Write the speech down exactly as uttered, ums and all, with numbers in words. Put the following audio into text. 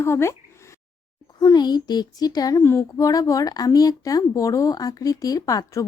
হবে। এখন এই ডেকচিটার মুখ বরাবর আমি একটা বড় আকৃতির পাত্র।